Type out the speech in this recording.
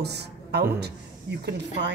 Out, you can find.